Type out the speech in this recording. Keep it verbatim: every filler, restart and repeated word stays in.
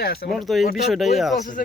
মূলত এই বিষয়টাই আছে।